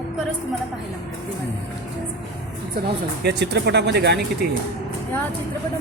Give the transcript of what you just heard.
लवकरच तुम्हाला पाहायला मिळेल दिवाळी. तुमचं नाव सांगा. या चित्रपटामध्ये गाणी किती आहे? या चित्रपटामध्ये.